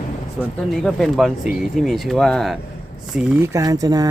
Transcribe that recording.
ส่วนต้นนี้ก็เป็นบอนสีที่มีชื่อว่า สีกาญจนา